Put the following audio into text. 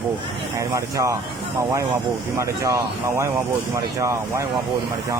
4 အဲဒီမှာတစ်ချောင်း၊ ဒီမှာ 1 1 4 ဒီမှာတစ်ချောင်း၊ ဒီမှာ 1 1 4 ဒီမှာတစ်ချောင်း၊ 1 1 4 ဒီမှာတစ်ချောင်း။